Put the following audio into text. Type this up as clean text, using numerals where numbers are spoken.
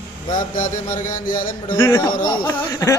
बाप दादे मर गए दियालन बड़ो पावर हाउस।